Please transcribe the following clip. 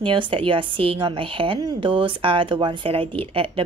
Nails that you are seeing on my hand, those are the ones that I did at the